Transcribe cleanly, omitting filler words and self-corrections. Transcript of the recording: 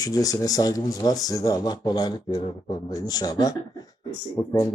Düşüncesine saygımız var. Size de Allah kolaylık verir bu konuda inşallah. Bu konuda.